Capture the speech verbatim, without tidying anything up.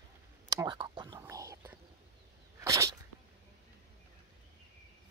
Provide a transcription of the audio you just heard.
Ой, как он умеет.